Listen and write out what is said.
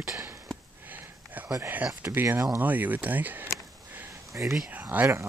That would have to be in Illinois, you would think. Maybe. I don't know.